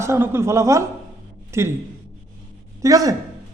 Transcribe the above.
আশা অনুকূল ফলাফল 3, ঠিক আছে।